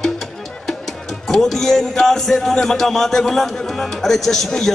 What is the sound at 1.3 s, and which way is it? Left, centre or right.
A man's voice, centre.